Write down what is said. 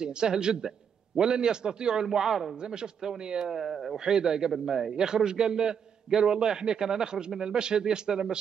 سهل جدا، ولن يستطيعوا المعارضة. زي ما شفت توني وحيده قبل ما يخرج قال والله إحنا كنا نخرج من المشهد يستلم.